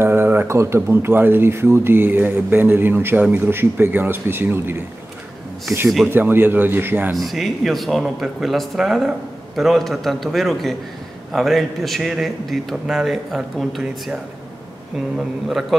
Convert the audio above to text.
La raccolta puntuale dei rifiuti è bene rinunciare al microchip, che è una spesa inutile, che ci portiamo dietro da 10 anni. Sì, io sono per quella strada, però è altrettanto vero che avrei il piacere di tornare al punto iniziale. Raccolta